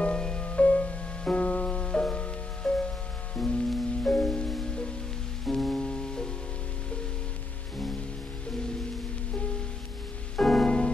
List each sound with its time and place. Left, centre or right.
0.0 s music: centre
10.3 s music: centre